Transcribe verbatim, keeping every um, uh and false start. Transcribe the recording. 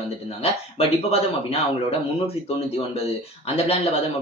வந்துட்டு இருந்தாங்க. பட் இப்போ பார்த்தோம் அப்படின்னா அவங்களோட முந்நூற்றி தொண்ணூத்தி ஒன்பது அந்த பிளான்ல பார்த்தோம்.